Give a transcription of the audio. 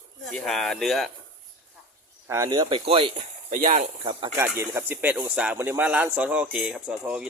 ที่หาเนื้อ หาเนื้อไปก้อยไปย่างครับ อากาศเย็นครับ 18 องศาวันนี้มาร้านสทเกครับสทวิ